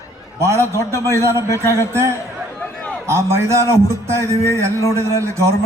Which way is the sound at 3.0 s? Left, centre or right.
Right.